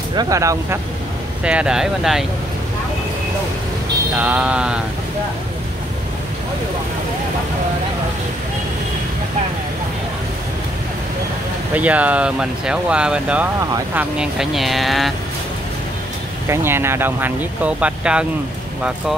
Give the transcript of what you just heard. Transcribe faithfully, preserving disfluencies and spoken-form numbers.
Rất là đông khách, xe để bên đây. Đó. Bây giờ mình sẽ qua bên đó hỏi thăm nghe cả nhà. Cả nhà nào đồng hành với cô Ba Trân và cô.